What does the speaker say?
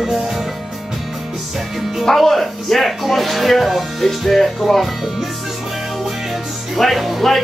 Power! Yeah, come on, it's there. It's there, come on. Leg, leg.